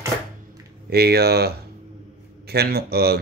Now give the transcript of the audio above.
A